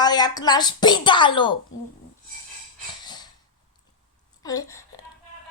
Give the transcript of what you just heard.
Jak na szpitalu.